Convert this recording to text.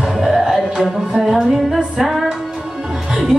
A dragonfly out in the sun.